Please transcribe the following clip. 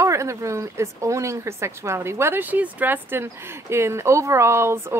In the room is owning her sexuality, whether she's dressed in overalls.